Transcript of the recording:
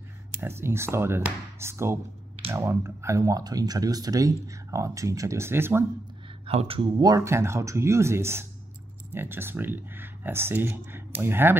Let's install the scope. I don't want to introduce today. I want to introduce this one, how to work and how to use this. Yeah, just really, let's see. When you have